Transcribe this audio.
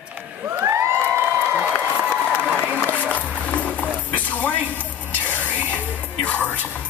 Mr. Wayne! Terry, you're hurt.